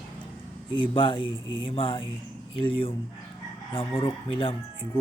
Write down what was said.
Iibai, Iimai, Ilium, Namurok Milam.